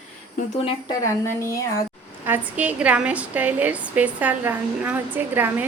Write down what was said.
নতুন একটা রান্না নিয়ে। আজকে গ্রামের স্টাইলের স্পেশাল রান্না হচ্ছে গ্রামের।